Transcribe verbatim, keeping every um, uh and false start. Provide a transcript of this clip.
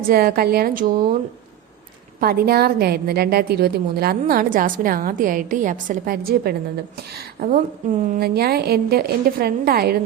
കല്യാണം ജൂൺ പതിനാറിനായിരുന്നു രണ്ടായിരത്തി ഇരുപത്തി മൂന്നിൽ. അന്നാണ് ജാസ്മിൻ ആദ്യമായിട്ട് ഈ അപ്സലെ പരിചയപ്പെടുന്നത്. അപ്പം ഞാൻ എന്റെ എന്റെ ഫ്രണ്ടായിരുന്നു.